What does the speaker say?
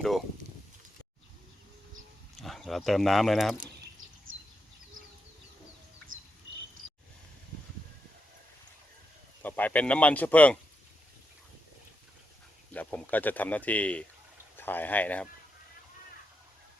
ดู เราเติมน้ำเลยนะครับ ต่อไปเป็นน้ำมันเชื้อเพลิง เดี๋ยวผมก็จะทำหน้าที่ถ่ายให้นะครับ